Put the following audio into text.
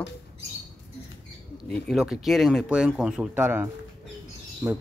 Y lo que quieren me pueden consultar.